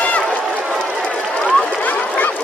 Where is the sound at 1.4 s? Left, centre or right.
Left.